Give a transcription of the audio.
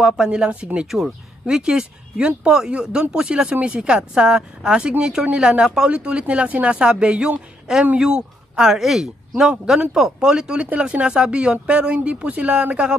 Pa nilang signature, which is yun po, doon po sila sumisikat sa signature nila na paulit-ulit nilang sinasabi yung MURA, no? Ganun po, paulit-ulit nilang sinasabi yon, pero hindi po sila.